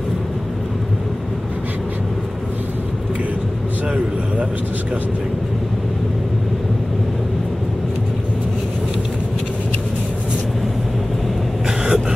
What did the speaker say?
Good. Zola, that was disgusting.